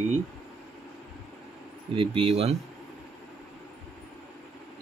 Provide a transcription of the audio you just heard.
ఇది B1.